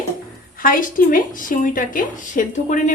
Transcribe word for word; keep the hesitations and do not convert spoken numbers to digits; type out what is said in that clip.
High স্টিমে সিমুইটাকে সেদ্ধ করে নেব।